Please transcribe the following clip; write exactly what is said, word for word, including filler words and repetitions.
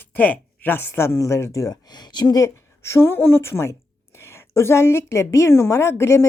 Te rastlanılır diyor. Şimdi şunu unutmayın. Özellikle bir numara.